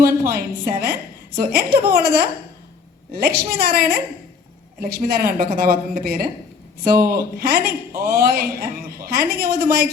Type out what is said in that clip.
1.7. So എന്റെ ഒപ്പം ഉള്ളത് ലക്ഷ്മി നാരായണൻ. ലക്ഷ്മി നാരായണൻ ഉണ്ടോ കഥാപാത്രത്തിന്റെ പേര്? So handing over the mic.